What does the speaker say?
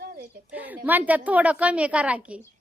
म्हणतात थोडं कमी करा की.